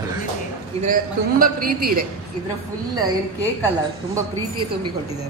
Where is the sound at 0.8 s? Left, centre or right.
Right.